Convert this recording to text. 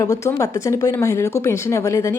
ప్రభుత్వం భర్త చనిపోయిన మహిళలకు పెన్షన్ ఇవ్వలేదని.